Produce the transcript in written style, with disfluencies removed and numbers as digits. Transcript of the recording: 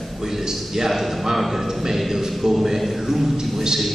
Quelle studiate da Margaret Meadows come l'ultimo esempio.